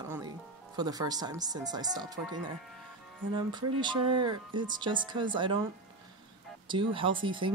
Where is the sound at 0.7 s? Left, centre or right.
Centre.